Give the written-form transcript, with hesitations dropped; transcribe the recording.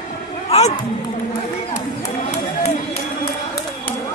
Out.